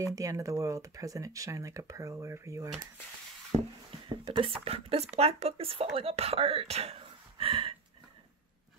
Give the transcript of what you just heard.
Ain't the end of the world. The president shine like a pearl wherever you are. But this black book is falling apart.